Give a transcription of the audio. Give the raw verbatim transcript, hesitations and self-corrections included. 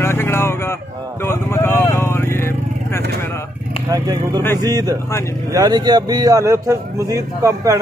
शंगड़ा होगा, ढोल धमाका होगा और ये पैसे वगैरह फेंकेंगे उधर मजीद। हाँ जी। यानी कि अभी हाले उत्थे मजीद कम।